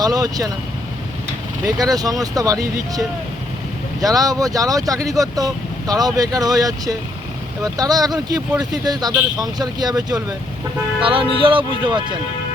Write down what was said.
ভালো হচ্ছে না, বেকারের সংস্থা বাড়িয়ে দিচ্ছে। যারাও চাকরি করতো তারাও বেকার হয়ে যাচ্ছে। এবার তারা এখন কী পরিস্থিতিতে, তাদের সংসার কীভাবে চলবে তারা নিজেরাও বুঝতে পারছে না।